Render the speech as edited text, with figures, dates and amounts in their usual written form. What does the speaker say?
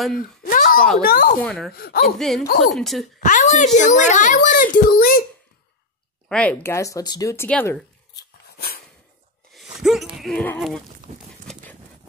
One spot, like a corner, and then clip into. I want to do it. I want to do it. All right, guys, let's do it together.